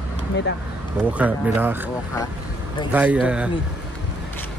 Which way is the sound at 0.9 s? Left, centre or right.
Centre.